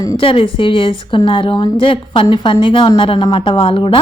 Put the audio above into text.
మంచిగా రిసీవ్ చేసుకున్నారు. మంచిగా ఫన్నీగా ఉన్నారన్నమాట వాళ్ళు కూడా.